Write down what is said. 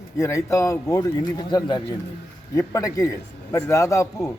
ఈ రైతు గోడు వినిపించడం జరిగింది. ఇప్పటికీ మరి దాదాపు